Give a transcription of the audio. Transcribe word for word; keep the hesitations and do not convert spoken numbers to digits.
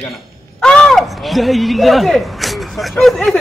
Ka na. Ah!